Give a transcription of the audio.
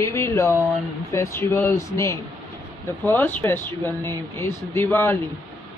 We will learn festivals name. The first festival name is Diwali.